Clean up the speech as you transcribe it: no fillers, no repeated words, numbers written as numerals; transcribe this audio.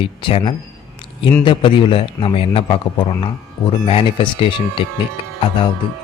Channel. இந்த பதிவில் நம்ம என்ன பார்க்க போகிறோம்னா, ஒரு மேனிஃபெஸ்டேஷன் டெக்னிக், அதாவது